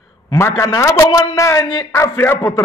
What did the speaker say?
Maka na agwa nwanne anyị afọ ya pụtara.